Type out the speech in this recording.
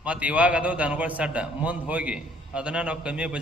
ಮತ್ತು ಇವಾಗ ಅದು ದನಗಳ ಸಡ್ಡ ಮುಂದೆ ಹೋಗಿ ಅದನ್ನ ನಾವು ಕಮ್ಮಿ.